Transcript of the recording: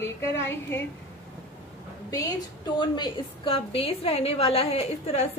लेकर आए हैं। बेज टोन में इसका बेस रहने वाला है। इस तरह से।